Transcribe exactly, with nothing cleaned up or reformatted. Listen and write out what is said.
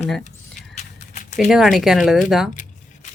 അങ്ങനെ പിന്നെ കാണിക്കാനുള്ളത് ഇതാ.